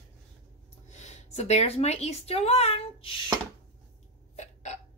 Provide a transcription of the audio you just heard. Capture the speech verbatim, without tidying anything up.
So there's my Easter lunch.